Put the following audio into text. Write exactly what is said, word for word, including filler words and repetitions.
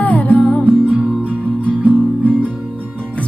At all.